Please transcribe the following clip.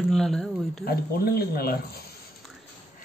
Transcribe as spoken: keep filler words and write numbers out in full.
நல்லா ஒயிட்டு. அது பொண்ணுங்களுக்கு நல்லாயிருக்கும்.